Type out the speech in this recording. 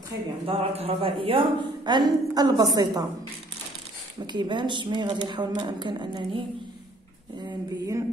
Très bien. الدارة الكهربائية البسيطة ما كيبانش، mais غادي نحاول ما أمكن انني نبين.